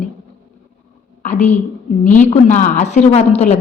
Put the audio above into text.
అది నీకు నా ఆశీర్వాదంతో.